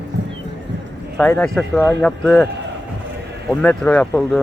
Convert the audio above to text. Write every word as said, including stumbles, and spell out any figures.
Sayın Ayşe Surağ'ın yaptığı o metro yapıldı.